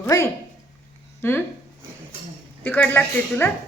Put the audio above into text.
होय, हम्म? तिखट लागते तुला?